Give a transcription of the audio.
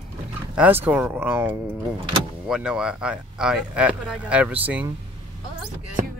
That's cool. What no, I ever seen. Oh, that's good.